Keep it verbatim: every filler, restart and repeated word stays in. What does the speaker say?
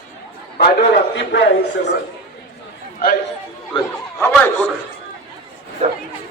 বাইদেউ ৰাতিপুৱা আহিছে নহয়। এই, লৈ যাওক। হ'ব, একো নাই।